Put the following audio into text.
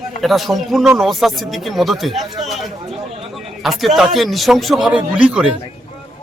এটা সম্পূর্ণ নওশাদ সিদ্দিকীর মদতে আজকে তাকে নৃশংসভাবে গুলি করে।